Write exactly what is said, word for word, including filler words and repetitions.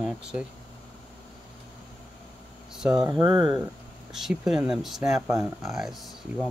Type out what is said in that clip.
Actually. So her, she put in them snap-on eyes. You want